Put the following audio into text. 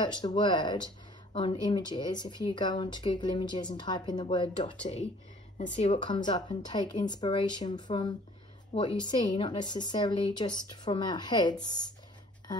Search the word on images. If you go onto Google Images and type in the word dotty and see what comes up, and take inspiration from what you see, not necessarily just from our heads.